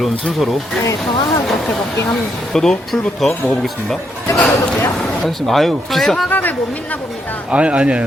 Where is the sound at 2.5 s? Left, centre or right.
Centre.